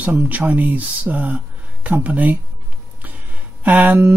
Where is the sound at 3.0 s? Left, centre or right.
Right.